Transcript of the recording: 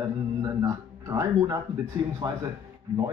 Nach 3 Monaten beziehungsweise 9.